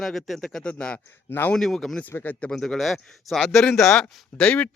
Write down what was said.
ಏನಾಗುತ್ತೆ ಅಂತಕ್ಕಂಥದ್ದನ್ನ ನಾವು ನೀವು ಗಮನಿಸಬೇಕಾಗುತ್ತೆ ಬಂಧುಗಳೇ. ಸೊ ಆದ್ದರಿಂದ ದಯವಿಟ್ಟು.